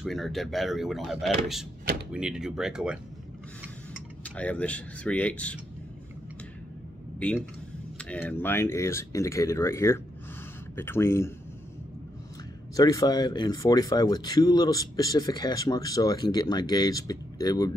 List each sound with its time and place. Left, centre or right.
0.0 s speech: centre
4.2 s speech: centre
7.2 s speech: centre
12.7 s speech: centre